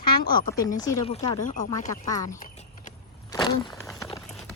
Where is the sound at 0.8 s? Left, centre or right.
Centre.